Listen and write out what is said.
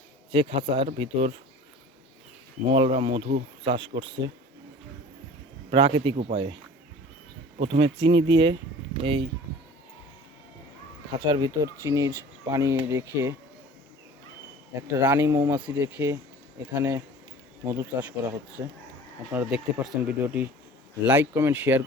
যে খাঁচার ভিতর মোয়ালরা মধু চাষ করছে প্রাকৃতিক উপায়ে। প্রথমে চিনি দিয়ে এই খাঁচার ভিতর চিনির পানি রেখে একটা রানী মৌমাছি রেখে এখানে মধু চাষ করা হচ্ছে। আপনারা দেখতে পাচ্ছেন ভিডিওটি, like, comment, share.